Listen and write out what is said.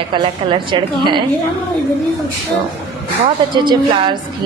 वाला कलर चढ़ गया है। तो बहुत अच्छे अच्छे फ्लावर्स।